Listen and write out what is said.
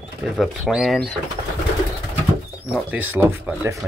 Bit of a plan. Not this loft, but definitely.